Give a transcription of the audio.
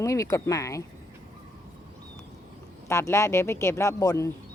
ไม่มีกฎหมาย ตัดแล้วเดี๋ยวไปเก็บแล้วบน